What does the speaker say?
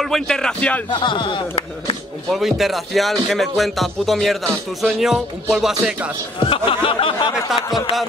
Polvo interracial. Un polvo interracial, ¿qué me cuentas, puto mierda? Tu sueño, un polvo a secas. Oye, ¿qué me estás contando?